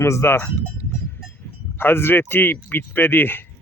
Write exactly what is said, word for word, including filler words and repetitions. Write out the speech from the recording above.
Hazreti bitmedi.